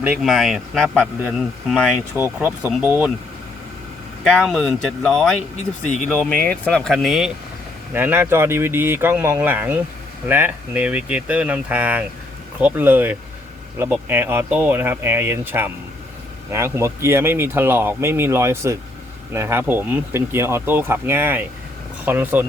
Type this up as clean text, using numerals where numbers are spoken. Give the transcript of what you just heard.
เลขไมล์หน้าปัดเรือนไมล์โชว์ครบสมบูรณ์ 9724 กิโลเมตรสำหรับคันนี้ นะหน้าจอ DVD กล้องมองหลังและ Navigator นำทางครบเลย ระบบแอร์ออโต้นะครับ แอร์เย็นฉ่ำ นะหัวเกียร์ไม่มีถลอกไม่มีรอยสึกนะครับผมเป็นเกียร์ออโต้ขับง่าย คอนโซล